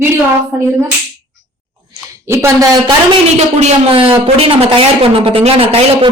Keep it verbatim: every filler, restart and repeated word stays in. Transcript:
Video of பண்ணிருங்க. இப்ப அந்த கருமை நீக்கக்கூடிய பொடி நம்ம தயார் பண்ணோம் பாத்தீங்களா, நான் கையில போட்டு.